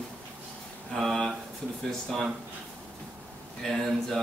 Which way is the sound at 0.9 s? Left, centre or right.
Centre.